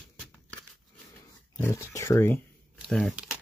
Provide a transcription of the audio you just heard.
There's the tree. There.